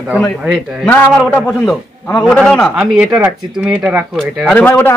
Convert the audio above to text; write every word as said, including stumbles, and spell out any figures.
দাও, এটা না, আমার ওটা পছন্দ, আমাকে ওটা দাও না। আমি এটা রাখছি, তুমি এটা রাখো, এটা। আরে ভাই, ওটা।